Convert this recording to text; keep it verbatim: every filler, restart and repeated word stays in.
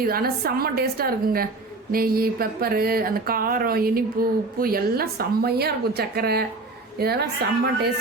இது ஆனால் செம்ம டேஸ்ட்டாக இருக்குங்க. நெய், பெப்பரு, அந்த காரம், இனிப்பு, உப்பு எல்லாம் செம்மையாக இருக்கும். சர்க்கரை இதெல்லாம் செம்ம டேஸ்ட்.